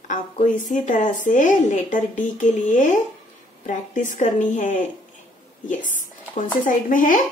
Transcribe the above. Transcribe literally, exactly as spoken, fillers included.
आपको इसी तरह से लेटर डी के लिए प्रैक्टिस करनी है। यस, कौन से साइड में है?